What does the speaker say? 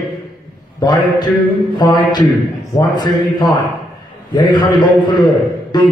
Buyer 252, 175. Jy gaan die bal verloor.